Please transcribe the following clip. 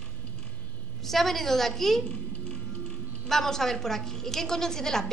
Se ha venido de aquí. Vamos a ver por aquí. ¿Y quién coño enciende las